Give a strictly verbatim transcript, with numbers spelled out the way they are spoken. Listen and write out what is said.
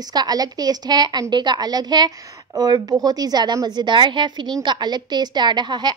इसका अलग टेस्ट है, अंडे का अलग है और बहुत ही ज़्यादा मज़ेदार है। फिलिंग का अलग टेस्ट आ रहा है।